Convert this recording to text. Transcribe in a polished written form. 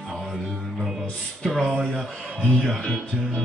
Строя я хотел.